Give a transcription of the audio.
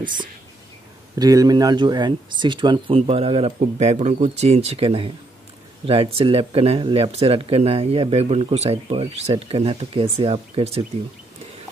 Realme Narzo N61 phone पर अगर आपको बैक बटन को चेंज करना है, राइट से लेफ्ट करना है, लेफ्ट से राइट करना है या बैक बटन को साइड पर सेट करना है, तो कैसे आप कर सकती हो।